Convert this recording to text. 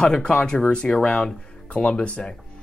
Lot of controversy around Columbus Day.